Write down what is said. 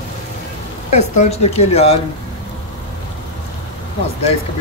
O restante daquele alho, umas 10 cabeças.